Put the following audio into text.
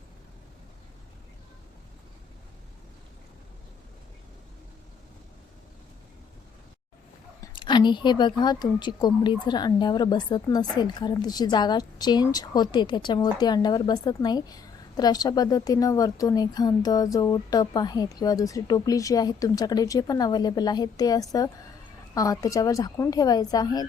आणि हे बघा, तुमची कोंबडी जर अंड्यावर बसत नसेल, कारण तिची जागा चेंज होते त्याच्यामुळे ती अंड्यावर बसत नाही, तर अशा पद्धतीनं वरतून एखादं जो टप आहे किंवा दुसरी टोपली जी आहे तुमच्याकडे जे पण अवेलेबल आहे ते असं त्याच्यावर झाकून ठेवायचं आहे.